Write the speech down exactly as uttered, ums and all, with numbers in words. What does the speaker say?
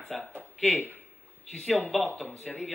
Che ci sia un bottom, si arrivi.